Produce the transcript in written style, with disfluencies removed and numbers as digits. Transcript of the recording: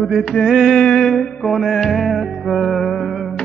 De te connaître.